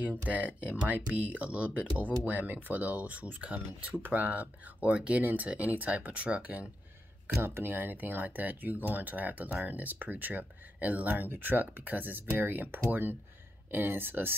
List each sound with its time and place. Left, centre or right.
0.0 s speech: right
7.4 s speech: right